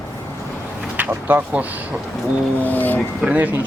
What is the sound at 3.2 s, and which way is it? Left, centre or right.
Speech, right.